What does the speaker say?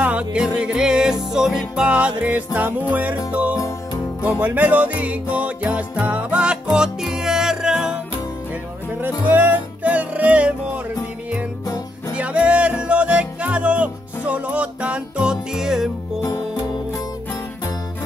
Que regreso, mi padre está muerto, como él me lo dijo, ya está bajo tierra. Que me resuelve el remordimiento de haberlo dejado solo tanto tiempo.